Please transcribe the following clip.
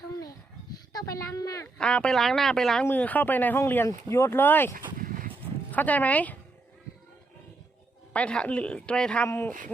ต้องไปล้างหน้า ไปล้างหน้าไปล้างมือเข้าไปในห้องเรียนหยุดเลย เข้าใจไหม ไปทำ